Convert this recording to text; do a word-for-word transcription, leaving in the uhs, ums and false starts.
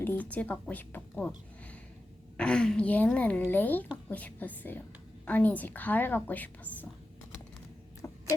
리즈 갖고 싶었고 얘는 레이 갖고 싶었어요. 아니지, 가을 갖고 싶었어.